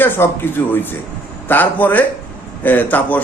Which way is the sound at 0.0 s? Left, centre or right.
Left.